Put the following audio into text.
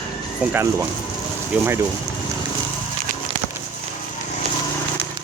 โครงการหลวง เดี๋ยวมาให้ดู